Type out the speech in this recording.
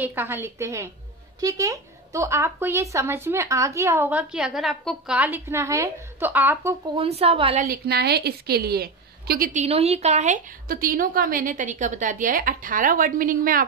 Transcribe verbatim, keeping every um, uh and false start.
कहाँ लिखते हैं। ठीक है, तो आपको ये समझ में आ गया होगा कि अगर आपको का लिखना है तो आपको कौन सा वाला लिखना है इसके लिए, क्योंकि तीनों ही का है तो तीनों का मैंने तरीका बता दिया है। अठारह वर्ड मीनिंग में आप।